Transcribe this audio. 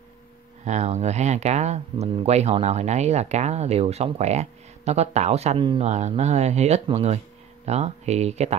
Mọi người thấy hàng cá mình quay hồ nào thì nấy là cá đều sống khỏe. Nó có tảo xanh mà nó hơi ít mọi người. Đó thì cái tảo.